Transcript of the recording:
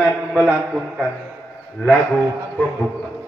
Melantunkan lagu pembuka.